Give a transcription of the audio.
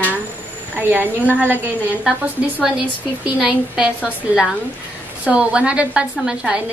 Ayan, yung nakalagay na yan. Tapos, this one is 59 pesos lang. So, 100 pads naman siya. And